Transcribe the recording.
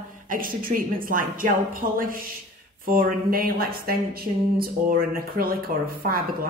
Extra treatments like gel polish for a nail extensions or an acrylic or a fiberglass.